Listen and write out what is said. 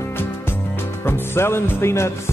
From selling peanuts.